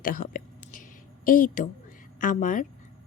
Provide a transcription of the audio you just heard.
হবে। এই তো আমার।